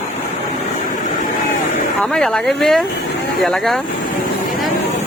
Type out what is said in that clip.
అమ్మ ఎలాగ ఇవి? ఎలాగా?